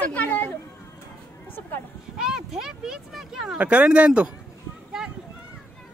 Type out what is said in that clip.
सब काटो। ए, थे बीच में क्या? करण देन तो।